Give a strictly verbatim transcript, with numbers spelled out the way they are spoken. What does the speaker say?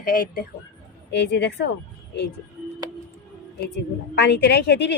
এই দেখো, এই যে দেখছো, এই যে এই যেগুলো পানিতে রেখে দিলে।